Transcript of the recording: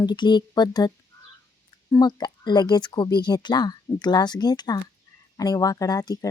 सांगितली एक पद्धत. मग काय, लगेच कोबी घेतला, ग्लास घेतला आणि वाकडा तिकडा.